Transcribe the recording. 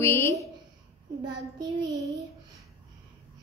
Bhakti.